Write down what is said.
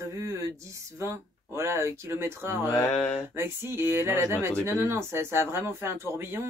Prévu 10, 20, voilà, kilomètres heure maxi. Et là, la dame a dit non, non, non, ça a vraiment fait un tourbillon.